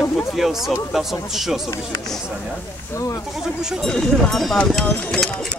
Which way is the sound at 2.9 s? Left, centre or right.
Left.